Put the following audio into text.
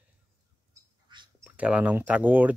Porque ela não tá gorda.